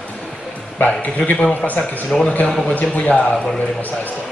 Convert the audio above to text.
Vale, que creo que podemos pasar, que si luego nos queda un poco de tiempo ya volveremos a esto.